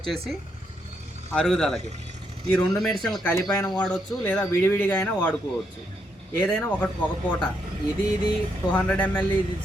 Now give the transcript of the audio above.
వచ్చేసి అరుగుదలకి. ఈ రెండు మెడిసిన్లు కలిపైనా వాడవచ్చు, లేదా విడివిడిగా అయినా వాడుకోవచ్చు. ఏదైనా ఒక పూట ఇది 200 ml, ఇది.